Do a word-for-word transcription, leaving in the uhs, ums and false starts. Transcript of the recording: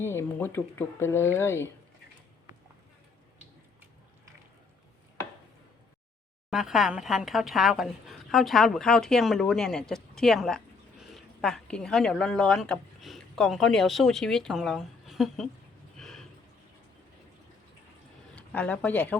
นี่หมูจุกๆไปเลย มาค่ะ มาทานข้าวเช้ากัน ข้าวเช้าหรือข้าวเที่ยงไม่รู้เนี่ยเนี่ยจะเที่ยงละ ไปกินข้าวเหนียวร้อนๆกับกล่องข้าวเหนียวสู้ชีวิตของเรา อ่ะแล้วพ่อใหญ่เขา